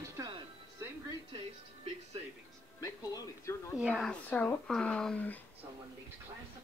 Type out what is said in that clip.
Time. Same great taste, big savings. Make Poloni's your North Yeah, so, Someone leaked classified.